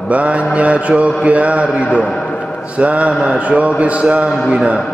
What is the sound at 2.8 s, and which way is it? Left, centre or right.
A man's voice, right.